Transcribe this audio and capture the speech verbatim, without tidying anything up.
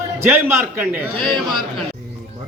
Jai Markande. Jai Markande.